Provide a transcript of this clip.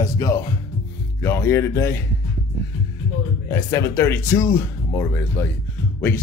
Let's go. If y'all here today at 7:32, Motivators love you. Wake.